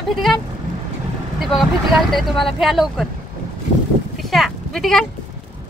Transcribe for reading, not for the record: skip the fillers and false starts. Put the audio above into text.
भीती घाल. ते बघा भीती घालतोय तुम्हाला, भ्या लवकर. किशा भीती घाल.